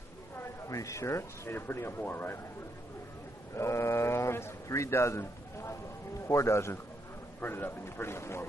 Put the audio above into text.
How many shirts? And you're printing up more, right? 3 dozen. 4 dozen. Print it up, and you're printing up more.